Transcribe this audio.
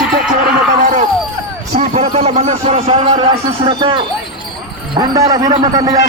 చివరి వారు శ్రీ పొలతల మల్లేశ్వర స్వామివారి ఆశీస్సులతో గుండాల వీరమ్మ తల్లి.